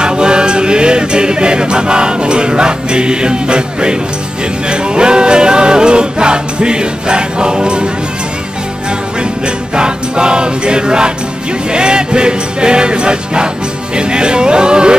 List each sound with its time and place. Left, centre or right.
0.0 s choir: right
4.6 s music: right
9.8 s music: right